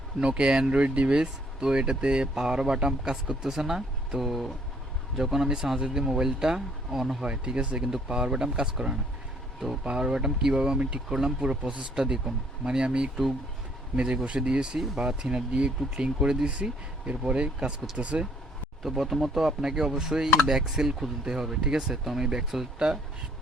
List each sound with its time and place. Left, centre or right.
0.2 s speech: right
0.7 s speech: right
1.1 s speech: centre
7.3 s speech: right
11.9 s speech: centre
16.1 s speech: centre
18.9 s speech: centre